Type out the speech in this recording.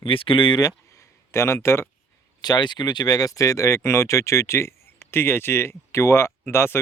20 kilo urea. त्यानंतर 40 किलोची bag असते 1944ची, ती घ्यायची आहे किंवा 10.